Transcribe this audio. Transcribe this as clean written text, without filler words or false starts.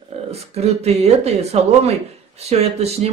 скрытые этой соломой, все это снимали.